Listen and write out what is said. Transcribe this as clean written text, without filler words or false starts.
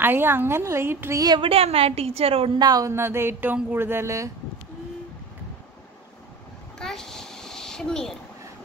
അയ്യോ, അങ്ങനല്ല. ഈ ട്രീ എവിടെയാ ടീച്ചർ ഉണ്ടാവുന്നത് ഏറ്റവും കൂടുതൽ? കാശ്മീർ.